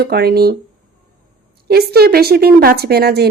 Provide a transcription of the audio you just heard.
করেনি। স্ত্রী বেশি দিন বাঁচবে না।